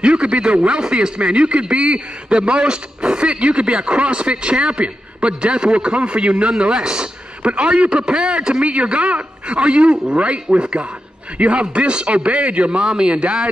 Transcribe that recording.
You could be the wealthiest man. You could be the most fit. You could be a CrossFit champion. But death will come for you nonetheless. But are you prepared to meet your God? Are you right with God? You have disobeyed your mommy and dad.